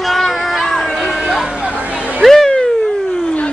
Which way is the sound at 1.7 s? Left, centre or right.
Right.